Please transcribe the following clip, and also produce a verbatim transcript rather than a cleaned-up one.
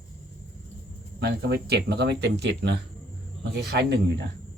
มันก็ไม่เจ็ดมันก็ไม่เต็มเจ็ดนะ มันคล้ายๆหนึ่งอยู่นะ